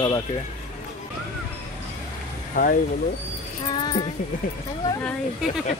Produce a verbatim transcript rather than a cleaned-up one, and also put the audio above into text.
দাদাকে হাই বলো। হাই।